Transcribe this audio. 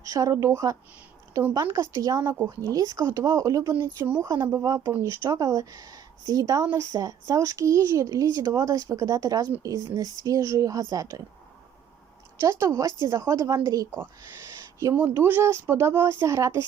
Шарудуха. Тому банка стояла на кухні. Лізка готувала улюбленицю, муха набивала повні щоки, але з'їдала не все. Залишки їжі Лізі доводилось викидати разом із несвіжою газетою. Часто в гості заходив Андрійко. Йому дуже сподобалося гратися.